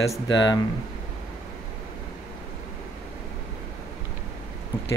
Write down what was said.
The okay.